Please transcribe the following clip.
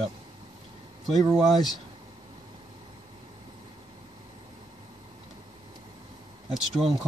Up. Flavor-wise, that strong